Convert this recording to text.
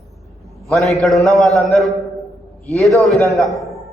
మనం ఇక్కడ ఉన్న వాళ్ళందరూ ఏదో విధంగా.